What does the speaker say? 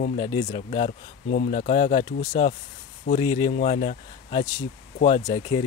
Munhu adedzera kudaro. Mumwe munhu akauya akati, "Usafurire mwana achikwadza.